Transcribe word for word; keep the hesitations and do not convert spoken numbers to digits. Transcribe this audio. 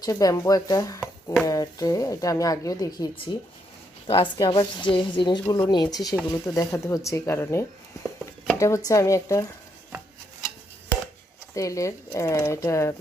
হচ্ছে ব্যাম্বো একটা ট্রে, এটা আমি আগেও দেখিয়েছি। তো আজকে আবার যে জিনিসগুলো নিয়েছি সেগুলো তো দেখাতে হচ্ছে এই কারণে। এটা হচ্ছে আমি একটা তেলের এটা।